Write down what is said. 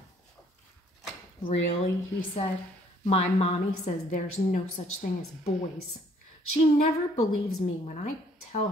Really, he said. My mommy says there's no such thing as boys. She never believes me when I tell